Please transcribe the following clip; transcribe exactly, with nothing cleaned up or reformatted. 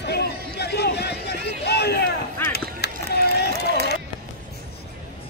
Oh, yeah!